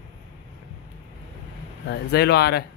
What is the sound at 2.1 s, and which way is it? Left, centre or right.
Speech, left.